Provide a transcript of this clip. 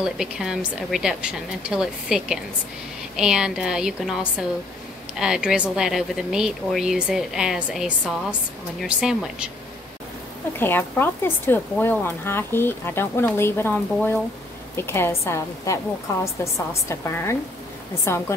It becomes a reduction until it thickens. And you can also drizzle that over the meat or use it as a sauce on your sandwich. Okay, I've brought this to a boil on high heat. I don't want to leave it on boil because that will cause the sauce to burn. And so I'm going